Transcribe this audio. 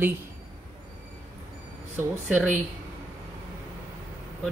Số series.